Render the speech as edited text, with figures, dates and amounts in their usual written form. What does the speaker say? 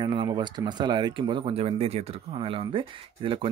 ஏன்னா நம்ம ஃபஸ்ட்டு மசாலா அரைக்கும் போது கொஞ்சம் வெந்தயம் சேர்த்துருக்கோம். அதனால் வந்து இதில் கொஞ்சம்.